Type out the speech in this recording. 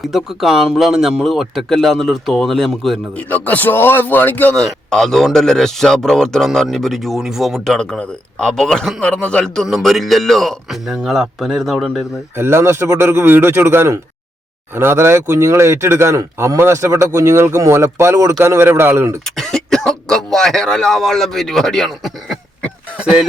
ഇതൊക്കെ കാണുമ്പോഴാണ് നമ്മൾ ഒറ്റക്കല്ല എന്നുള്ളൊരു തോന്നൽ നമുക്ക് വരുന്നത്. ഇതൊക്കെ ഷോ ഓഫ് കാണിക്കാന്ന്. അതുകൊണ്ടല്ലേ രക്ഷാപ്രവർത്തനം എന്ന് പറഞ്ഞിപ്പോ ഒരു യൂണിഫോം ഇട്ട് നടക്കണത്. അപകടം നടന്ന സ്ഥലത്തൊന്നും വരില്ലല്ലോ. പിന്നെ ഞങ്ങൾ അപ്പനായിരുന്നു അവിടെ ഉണ്ടായിരുന്നത്. എല്ലാം നഷ്ടപ്പെട്ടവർക്ക് വീട് വെച്ച് കൊടുക്കാനും അനാഥരായ കുഞ്ഞുങ്ങളെ ഏറ്റെടുക്കാനും അമ്മ നഷ്ടപ്പെട്ട കുഞ്ഞുങ്ങൾക്ക് മുലപ്പാൽ കൊടുക്കാനും വരെ ഇവിടെ ആളുകളുണ്ട്. ഇതൊക്കെ വൈറലാവാനുള്ള പരിപാടിയാണ്.